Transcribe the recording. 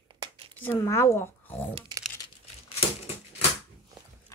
Za mało.